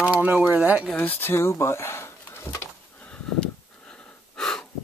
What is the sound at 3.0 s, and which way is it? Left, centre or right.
Wheeze, centre.